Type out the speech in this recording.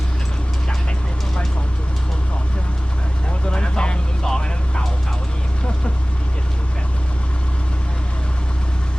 นั่นมันยางแต่ง ไป2002ใช่ไหมโอ้ตัวนั้น อันนั้น2002อันนั้นเก่าเก่านี่ปี7080